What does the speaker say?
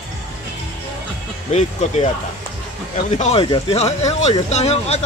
Mikko tietää. Ei, mutta ihan oikeesti, ihan oikeesti. Tää on ihan aika.